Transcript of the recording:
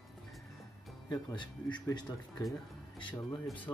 Yaklaşık 3-5 dakikaya inşallah hepsi.